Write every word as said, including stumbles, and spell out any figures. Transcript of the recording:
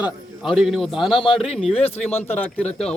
ಅವ್ರಿಗೆ ನೀವು ದಾನ ಮಾಡ್ರಿ, ನೀವೇ ಶ್ರೀಮಂತರಾಗ್ತಿರತ್ತೆ.